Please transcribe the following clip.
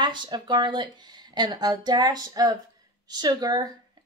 Dash of garlic and a dash of sugar.